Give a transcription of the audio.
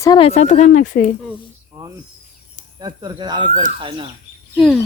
সারাই তো খান লাগছে। এক তরকারি আরেকবার খায় না।